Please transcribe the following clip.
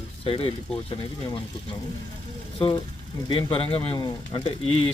Side వెళ్ళిపోవచ్చు అనేది మేము అనుకుంటున్నాము. సో దీని పరంగా మేము అంటే ఈ